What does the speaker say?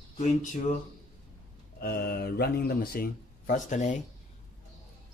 Going to running the machine. Firstly,